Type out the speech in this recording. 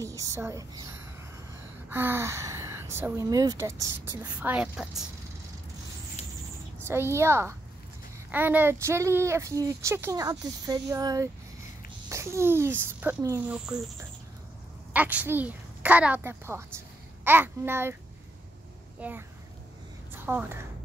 So we moved it to the fire pit. So yeah. And Jelly, if you're checking out this video, please put me in your group. Actually, cut out that part. Ah, no. Yeah, it's hard.